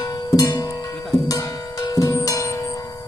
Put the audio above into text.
(no speech)